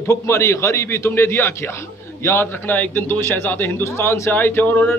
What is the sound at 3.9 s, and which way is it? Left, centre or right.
A man's voice, left.